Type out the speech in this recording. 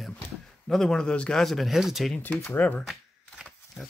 Another one of those guys I've been hesitating to forever. Got